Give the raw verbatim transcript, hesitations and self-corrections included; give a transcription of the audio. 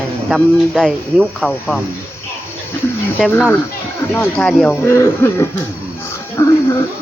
จำได้หิวข้าวพร้อม แต่นอน นอนท่าเดียว